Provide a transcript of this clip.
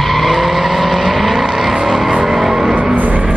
(no speech)